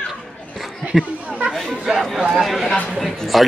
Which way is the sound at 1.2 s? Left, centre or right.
Right.